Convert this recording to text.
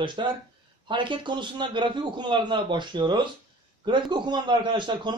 Arkadaşlar, hareket konusunda grafik okumalarına başlıyoruz. Grafik okumanda arkadaşlar konu.